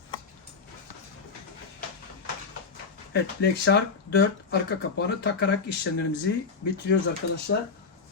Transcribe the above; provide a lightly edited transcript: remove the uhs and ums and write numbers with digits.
Evet, Black Shark 4 arka kapağını takarak işlemlerimizi bitiriyoruz arkadaşlar.